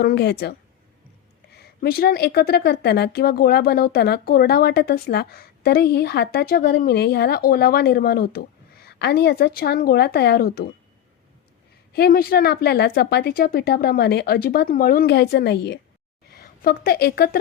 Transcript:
करून घ्यायचं. मिश्रण एकत्र करताना किंवा गोळा बनवताना कोरडा वाटत असला तरीही हाताच्या गरमीने ह्याला ओलावा निर्माण होतो आणि याचा छान गोळा तयार होतो. हे मिश्रण आपल्याला चपातीच्या पिठाप्रमाणे अजिबात मळून घ्यायचं नाहीये, फक्त एकत्र.